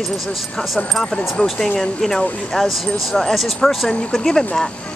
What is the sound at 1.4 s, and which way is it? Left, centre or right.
Speech, centre.